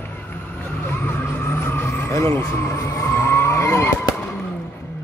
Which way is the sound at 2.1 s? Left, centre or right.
Left.